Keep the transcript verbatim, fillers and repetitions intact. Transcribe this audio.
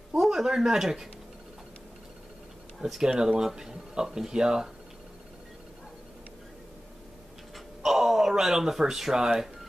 Ooh, I learned magic! Let's get another one up, up in here. Oh, right on the first try.